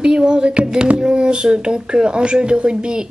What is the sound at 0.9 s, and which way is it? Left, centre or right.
Speech, right.